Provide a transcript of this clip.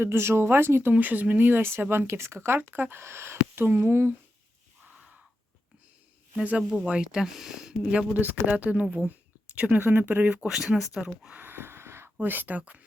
Дуже уважні, тому що змінилася банківська картка, тому не забувайте. Я буду скидати нову, щоб ніхто не перевів кошти на стару. Ось так.